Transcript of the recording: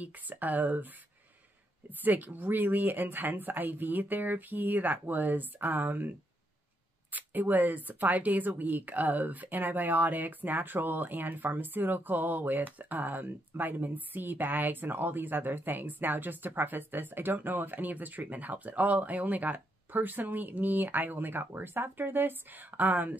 Weeks of it's like really intense IV therapy that was, it was 5 days a week of antibiotics, natural and pharmaceutical, with vitamin C bags and all these other things. Now, just to preface this, I don't know if any of this treatment helped at all. I only got, personally, me, I only got worse after this.